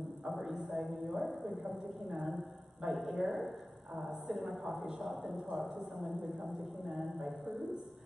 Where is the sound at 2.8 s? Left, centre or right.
Centre.